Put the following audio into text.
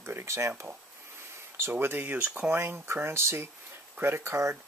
Good example. So whether you use coin, currency, credit card,